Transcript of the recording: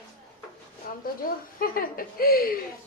આમ તો જો.